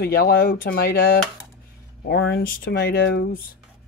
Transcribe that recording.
Yellow tomato, orange tomatoes.